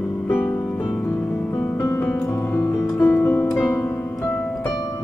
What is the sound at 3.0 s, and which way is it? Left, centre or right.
Music, left.